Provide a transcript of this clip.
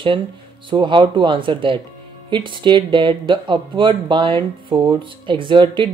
So how to answer that? It states that the upward buoyant force exerted